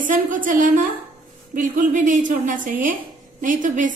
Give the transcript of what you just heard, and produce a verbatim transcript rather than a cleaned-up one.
बेसन को चलाना बिल्कुल भी नहीं छोड़ना चाहिए, नहीं तो बेसन।